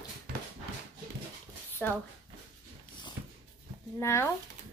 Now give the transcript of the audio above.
So now.